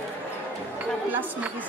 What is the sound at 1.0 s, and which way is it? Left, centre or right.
Speech, right.